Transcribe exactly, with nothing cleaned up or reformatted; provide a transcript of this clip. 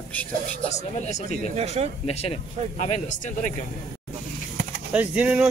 السلامة الأساتذة. نحشني أربعين ستين درهم. الزين.